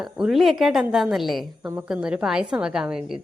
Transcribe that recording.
ഉരുളിയൊക്കെ ആയിട്ട് എന്താന്നല്ലേ, നമുക്കിന്നൊരു പായസം വെക്കാൻ വേണ്ടിയിട്ട്.